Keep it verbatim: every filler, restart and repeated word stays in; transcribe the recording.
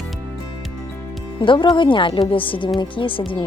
Доброго дня, любі садівники і садівниці.